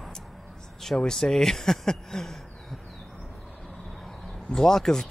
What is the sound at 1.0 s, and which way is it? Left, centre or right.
Speech, centre.